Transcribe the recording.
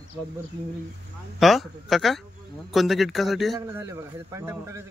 हा काका, कोणत्या कीटकासाठी? चांगलं झाले बघा, ह्याच्यात पाणी टाकून टाकायचं.